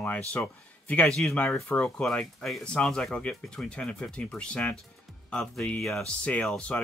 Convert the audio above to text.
So if you guys use my referral code, it sounds like I'll get between 10 and 15% of the sale. So I'd